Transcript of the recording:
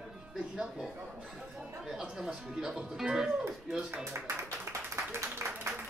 で、平子、厚かましく平子と言います。よろしくお願いします。